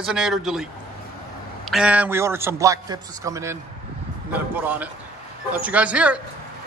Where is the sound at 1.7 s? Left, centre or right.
Centre.